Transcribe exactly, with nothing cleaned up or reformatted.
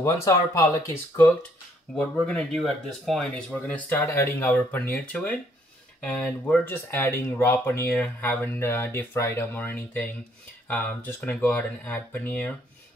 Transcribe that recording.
Once our palak is cooked, what we're gonna do at this point is we're gonna start adding our paneer to it. And we're just adding raw paneer, haven't uh, deep fried them or anything. I'm just gonna go ahead and add paneer.